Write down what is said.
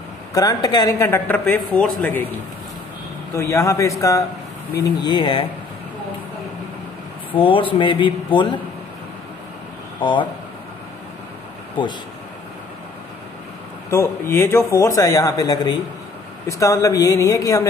Current carrying conductor पे force लगेगी, तो यहां पे इसका मीनिंग ये है, फोर्स में भी पुल और पुश। तो ये जो फोर्स है यहां पे लग रही, इसका मतलब ये नहीं है कि हमने।